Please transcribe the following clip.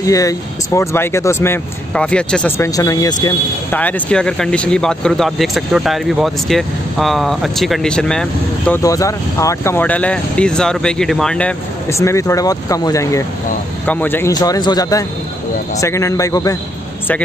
ये sports bike है तो इसमें काफ़ी अच्छे सस्पेंशन होंगे इसके। टायर इसकी अगर कंडीशन की बात करूँ तो आप देख सकते हो टायर भी बहुत इसके अच्छी कंडीशन में है। तो 2008 का मॉडल है, 30,000 रुपये की डिमांड है। इसमें भी थोड़े बहुत कम हो जाएंगे, हाँ। कम हो जाएंगे। इंश्योरेंस हो जाता है सेकंड हैंड बाइकों पे? सेकंड।